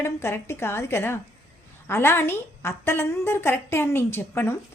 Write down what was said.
Correct కాదు కదా. అలా అని అత్తలందరూ కరెక్టే అని నేను చెప్పను.